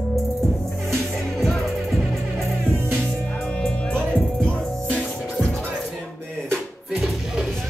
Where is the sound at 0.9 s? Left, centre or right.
Centre.